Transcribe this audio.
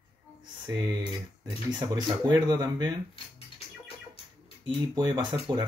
Se desliza por esa cuerda también. Y puede pasar por